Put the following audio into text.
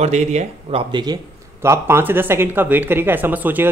दे दिया है और आप देखिए, तो आप 5 से 10 सेकंड का वेट करिएगा, ऐसा मत सोचिएगा।